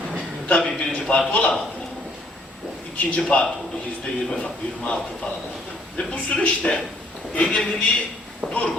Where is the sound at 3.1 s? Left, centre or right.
Left.